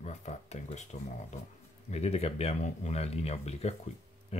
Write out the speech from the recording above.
Va fatta in questo modo. Vedete che abbiamo una linea obliqua qui e